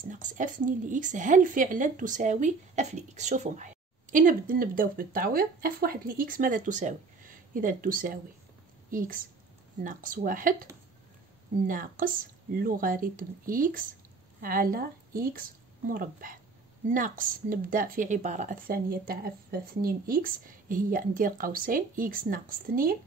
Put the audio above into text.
ناقص f 2 ل x هل فعلا تساوي f ل x؟ شوفوا معي، إن نبداو بالتعويض. f 1 ل x ماذا تساوي؟ إذا تساوي x ناقص 1 ناقص لوغاريتم x على x مربع ناقص، نبدأ في عبارة الثانية تاع f 2 x، هي ندير قوسين x ناقص 2.